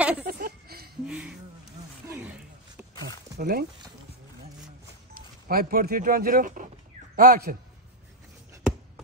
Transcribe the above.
Rolling. 5 4 3 2 1 0 action.